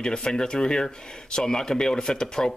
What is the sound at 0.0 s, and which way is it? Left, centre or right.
Speech, left.